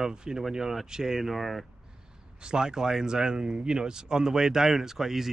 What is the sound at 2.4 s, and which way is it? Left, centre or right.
Speech, centre.